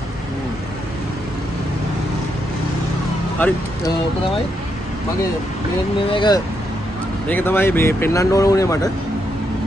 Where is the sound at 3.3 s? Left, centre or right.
Centre.